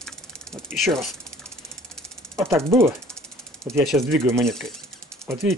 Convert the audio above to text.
Вот еще раз. Вот так было. Вот я сейчас двигаю монеткой. Вот видите.